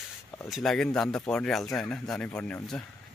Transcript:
अल्छी लाग्यो नि जानु त परिहाल्छ होइन, जानै पर्ने हुन्छ।